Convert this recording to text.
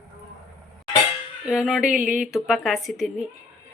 ಇವಾಗ ನೋಡಿ, ಇಲ್ಲಿ ತುಪ್ಪ ಕಾಸಿದ್ದೀನಿ.